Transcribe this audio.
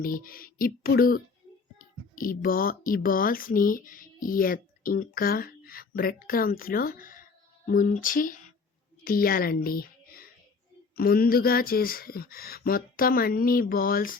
ఇప్పుడు ఈ బాల్స్ని ఇంకా బ్రెడ్ క్రమ్స్లో ముంచి తీయాలండి. ముందుగా చేసి మొత్తం అన్ని బాల్స్.